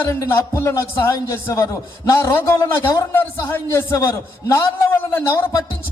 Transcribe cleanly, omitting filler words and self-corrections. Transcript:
నా అప్పుల్లో నాకు సహాయం చేసేవారు? నా రోగంలో నాకు ఎవరున్నారు సహాయం చేసేవారు? నాన్న వాళ్ళు నన్ను ఎవరు పట్టించు?